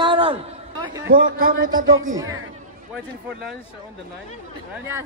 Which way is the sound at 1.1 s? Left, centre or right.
Right.